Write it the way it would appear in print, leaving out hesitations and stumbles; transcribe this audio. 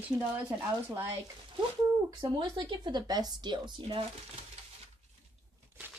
$18, and I was like, woohoo, because I'm always looking for the best deals, you know?